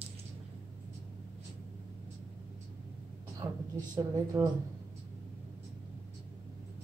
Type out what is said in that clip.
Have this a little.